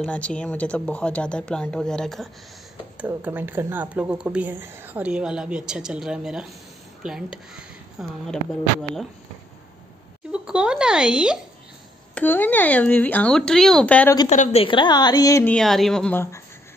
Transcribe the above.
चाहिए, मुझे तो बहुत ज़्यादा प्लांट वगैरह का, तो कमेंट करना आप लोगों को भी है। और ये वाला भी अच्छा चल रहा है मेरा plant, rubber would वाला। वो कौन आई, कौन आया बेबी? हाँ उठ रही हूँ, पैरों की तरफ देख रहा है, आ रही है नहीं आ रही मम्मा।